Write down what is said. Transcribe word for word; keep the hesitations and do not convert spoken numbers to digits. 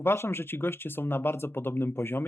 Uważam, że ci goście są na bardzo podobnym poziomie.